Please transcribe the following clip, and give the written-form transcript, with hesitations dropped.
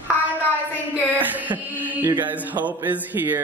Hi guys and girlies. You guys, Hope is here.